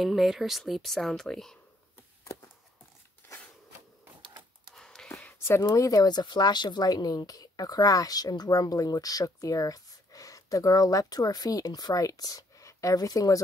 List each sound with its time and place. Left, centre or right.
0.0 s speech: centre
4.7 s a sound: centre
5.6 s speech: left